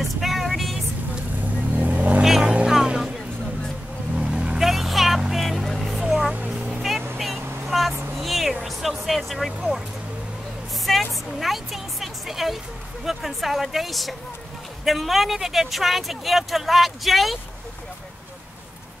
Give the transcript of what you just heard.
Disparities, and they have been for 50 plus years, so says the report. Since 1968 with consolidation. The money that they're trying to give to Lot J,